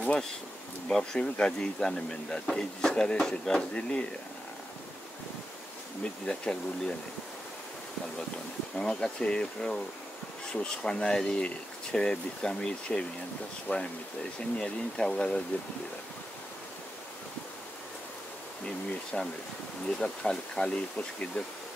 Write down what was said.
ბავშვები გადიიტანებენ და დედის გარეშე გაზრდილი მეტი დაჩაგრული არის ქალბატონი. მამაკაცები უფრო სულ სხვანაირი ქცევებით გამოირჩევიან და სხვა იმით და ესენი არიან თავგადადებული რა. მე მივესალმები. ნეტა ქალი იყოს კიდევ.